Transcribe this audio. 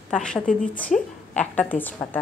তার সাথে দিচ্ছি একটা তেজপাতা।